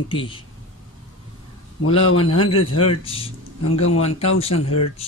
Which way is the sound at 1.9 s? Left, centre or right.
Centre.